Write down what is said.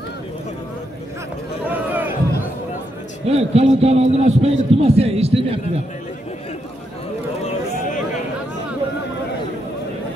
Ey, kolonkani oldini ochib qo'ying, iltimos, eshitilmayapti bu yoq.